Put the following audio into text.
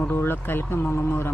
ఊళ్ళకి కలిపి ముంగమూరు.